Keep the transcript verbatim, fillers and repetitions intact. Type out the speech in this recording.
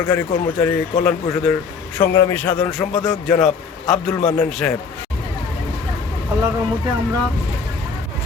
সরকারি কর্মচারী কল্যাণ পরিষদের সংগ্রামী সাধারণ সম্পাদক জনাব আব্দুল মান্নান সাহেব। আল্লাহর রহমতে আমরা।